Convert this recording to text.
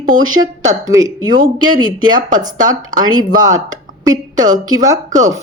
पोषक तत्वे योग्यरित्या पचतात आणि वात, पित्त किंवा कफ.